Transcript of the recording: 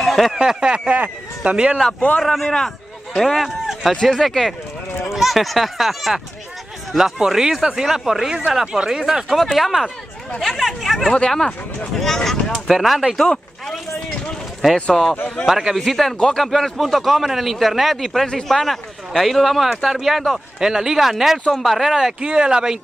También la porra, mira. Así es de que las porristas, sí, las porristas, las porristas. ¿Cómo te llamas? ¿Cómo te llamas? Fernanda. Fernanda, ¿y tú? Eso, para que visiten gocampeones.com en el internet y prensa hispana. Ahí los vamos a estar viendo en la Liga Nelson Barrera de aquí de la 20.